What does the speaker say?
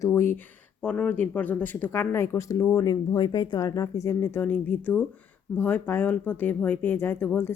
তো ওই 15 দিন পর্যন্ত শুধু কান্নাই করছিল, ও অনেক ভয় পাইতো। আর নাফিস এমনিতে অনেক ভীতু, ভয় পায়, অল্পতে ভয় পেয়ে যায়। তো বলতে।